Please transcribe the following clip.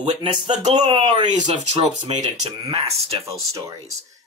Witness the glories of tropes made into masterful stories.